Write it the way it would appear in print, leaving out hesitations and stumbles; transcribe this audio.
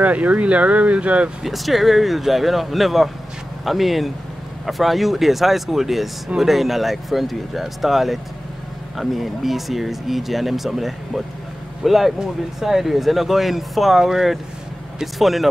Right, you're really a rear wheel drive. Yeah, straight rear wheel drive, you know. Never, I mean, from youth days, high school days, we there in a like front wheel drive, Starlet, I mean, B series, EJ and them something there. But we like moving sideways, you know, going forward. It's fun, you know.